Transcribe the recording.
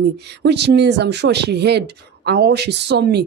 Me, which means I'm sure she heard or she saw me.